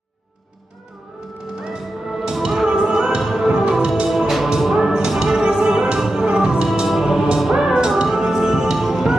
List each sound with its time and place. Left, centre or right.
1.6 s music: centre
3.7 s music: centre
4.1 s music: centre